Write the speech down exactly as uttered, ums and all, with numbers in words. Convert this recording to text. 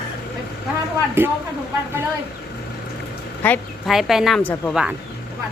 ไปไปหาพ่อบ้านชมคันถูกบ้านไปเลย ไผไผไปนำสะพบ้าน พ่อบ้าน